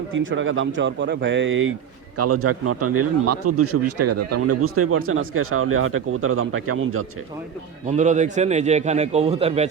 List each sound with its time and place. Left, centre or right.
0.1 s speech: right
7.9 s a man's voice: right